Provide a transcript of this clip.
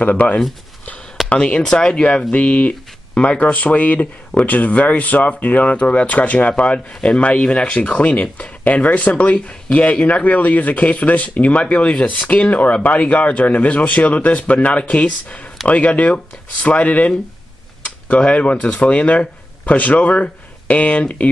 For the button. On the inside, you have the microsuede, which is very soft. You don't have to worry about scratching your iPod. It might even actually clean it. And very simply, yeah, you're not going to be able to use a case for this. You might be able to use a skin or a bodyguards or an invisible shield with this, but not a case. All you got to do, slide it in. Go ahead, once it's fully in there, push it over, and you